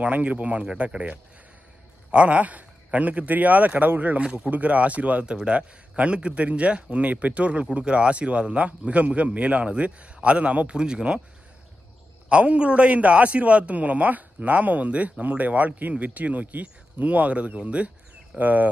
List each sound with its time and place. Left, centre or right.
0.0 s a man's voice: right
4.2 s a man's voice: right
10.8 s speech: centre
12.3 s a man's voice: right